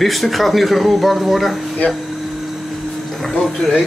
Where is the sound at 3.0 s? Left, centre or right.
Centre.